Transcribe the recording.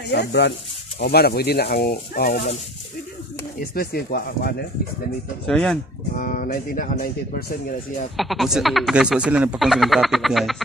Sa brand. O ba na pwede na ang oh, ba. Express kay kwa ano gamiton. So yan. 90 na 98% gina siya. Guys, wa sila nagpakon sa topic, guys.